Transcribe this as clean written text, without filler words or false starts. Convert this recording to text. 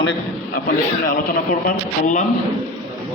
অনেক আপনাদের সামনে আলোচনা করলাম।